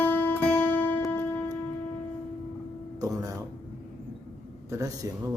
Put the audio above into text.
ตรงแล้ว จะได้เสียงระห